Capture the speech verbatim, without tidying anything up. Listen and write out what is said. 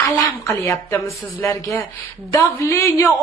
Alam qilyaptimi sizlarga? Давление.